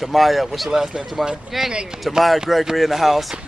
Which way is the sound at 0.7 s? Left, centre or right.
Centre.